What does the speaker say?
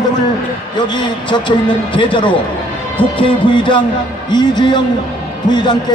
여기 적혀있는 계좌로 국회 부의장 이주영 부의장께.